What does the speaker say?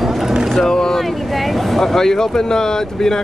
So, are you hoping to be an